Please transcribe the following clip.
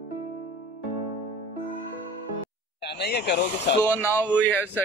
जाना ही है करोगे। So now we have.